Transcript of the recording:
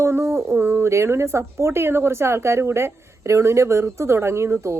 തോന്നുന്നു രേണുവിനെ സപ്പോർട്ട് ചെയ്യുന്ന കുറച്ച് ആൾക്കാർ കൂടെ രേണുവിനെ വെറുത്തു തുടങ്ങിയെന്ന് തോന്നുന്നു.